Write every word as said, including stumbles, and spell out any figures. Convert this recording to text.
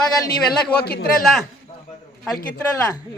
ಇವಾಗ ಅಲ್ಲಿ ನೀವೆಲ್ಲ ಹೋಗಿ ಕಿತ್ರಲ್ಲ, ಅಲ್ಲಿ ಕಿತ್ರಲ್ಲ.